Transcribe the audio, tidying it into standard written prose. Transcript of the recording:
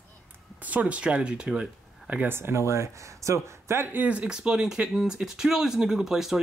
Sort of strategy to it, I guess, in a way. So that is Exploding Kittens. It's $2 in the Google Play Store.